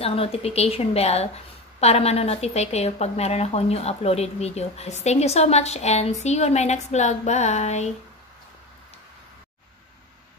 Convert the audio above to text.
Ang notification bell para manonotify kayo pag meron akong new uploaded video. Thank you so much and see you on my next vlog. Bye!